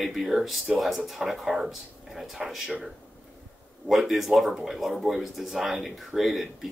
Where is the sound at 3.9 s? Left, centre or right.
Centre.